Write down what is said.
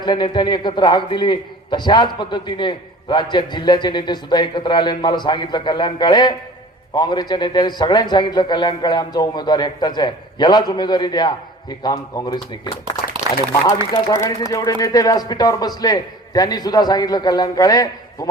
नेत्यांनी एकत्र हाक दिली, तशाच पद्धतीने राज्यात जिल्ह्याचे नेते सुद्धा एकत्र आले आणि मला सांगितलं, कल्याण काळे, काँग्रेसच्या नेत्यांनी सगळ्यांनी सांगितलं, कल्याण काळे आमचा उमेदवार एकटाच आहे, यालाच उमेदवारी द्या. हे काम काँग्रेसने केलं. आणि महाविकास आघाडीचे जेवढे नेते व्यासपीठावर बसले, त्यांनी सुद्धा सांगितलं, कल्याण काळे.